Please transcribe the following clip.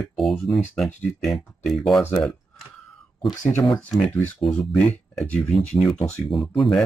Repouso no instante de tempo t igual a zero. O coeficiente de amortecimento viscoso B é de 20 Newton segundo por metro.